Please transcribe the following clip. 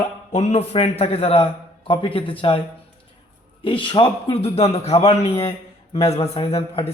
অন্য ফ্রেন্ড থাকে যারা কফি খেতে চায়। এই সবগুলো দুর্দান্ত খাবার নিয়ে মেজবান সানিজান পার্টি।